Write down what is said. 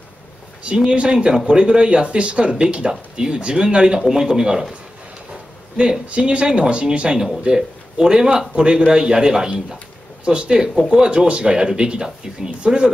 新入社員っていうのはこれぐらいやってしかるべきだっていう自分なりの思い込みがあるわけです。で、新入社員の方は新入社員の方で、俺はこれぐらいやればいいんだ、そしてここは上司がやるべきだっていうふうにそれぞれ。